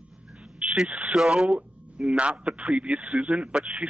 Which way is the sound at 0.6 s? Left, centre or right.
Right.